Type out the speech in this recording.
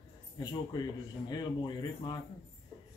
En zo kun je dus een hele mooie rit maken.